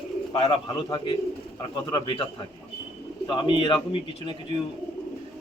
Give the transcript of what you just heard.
পায়রা ভালো থাকে আর কতটা বেটার থাকে। তো আমি এরকমই কিছু না কিছু।